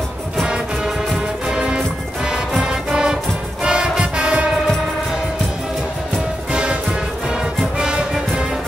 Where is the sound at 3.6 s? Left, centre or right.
Centre.